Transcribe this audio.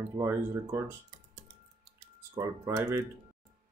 Employees records. It's called private.